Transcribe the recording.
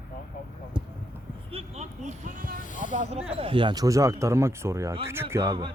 Yani çocuğa aktarmak zor ya. Küçük ya abi.